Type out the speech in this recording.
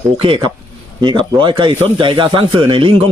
โอเคครับ นี่ครับ ร้อยใครสนใจก็สั่งซื้อในลิงก์ของ